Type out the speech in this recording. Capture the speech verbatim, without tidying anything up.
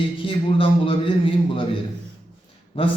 ikiyi buradan bulabilir miyim? Bulabilirim. Nasıl?